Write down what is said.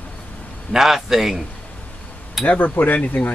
Nothing. Never put anything on.